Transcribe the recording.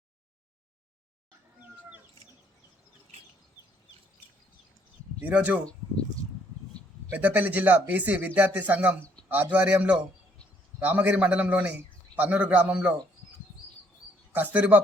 ఈరోజు పెద్దపల్లి జిల్లా బీసీ విద్యార్థి సంఘం ఆధ్వర్యంలో రామగిరి మండలంలోని పన్నూరు గ్రామంలో కస్తూరిబా.